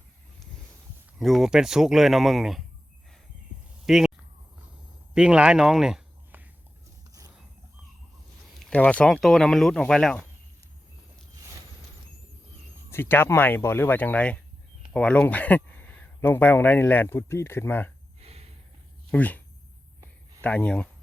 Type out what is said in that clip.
อยู่เป็นสุขเลยเนาะมึงนี่ ปิง ปิงหลายหนองนี่ แต่ว่าสองโตนะมันหลุดออกไปแล้ว สิจับใหม่บ่หรือว่าจังได เพราะว่าลงไปหม่องใดนี่แล่นพุดพีดขึ้นมา อุ้ย ตาเหยียง